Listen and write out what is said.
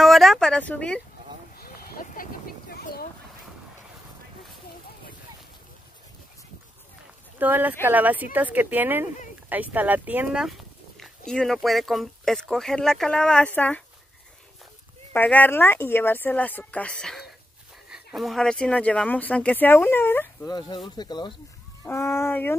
Ahora para subir. Todas las calabacitas que tienen, ahí está la tienda. Y uno puede escoger la calabaza, pagarla y llevársela a su casa. Vamos a ver si nos llevamos, aunque sea una, ¿verdad? ¿Tú sabes hacer dulce de calabaza? Ah, yo